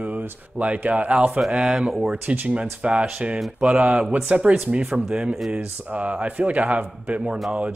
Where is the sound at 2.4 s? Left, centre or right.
Right.